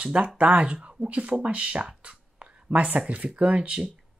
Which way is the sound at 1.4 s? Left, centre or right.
Right.